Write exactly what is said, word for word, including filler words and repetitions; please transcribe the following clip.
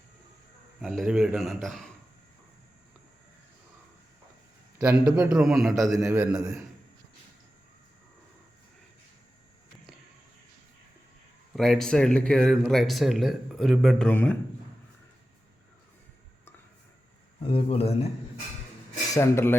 നല്ലൊരു വീടാണ് കേട്ടോ. രണ്ട് ബെഡ്റൂമാണ് കേട്ടോ അതിന് വരുന്നത്. റൈറ്റ് സൈഡിൽ കയറി റൈറ്റ് സൈഡിൽ ഒരു ബെഡ്റൂം, അതേപോലെ തന്നെ സെൻട്രൽ.